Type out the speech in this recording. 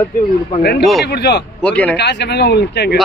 கொடுப்பாங்க. ரெண்டு குட்டி பிடிச்சோம். ஓகேண்ணே. காசு கம்மியாக உங்களுக்கு நிற்காங்க.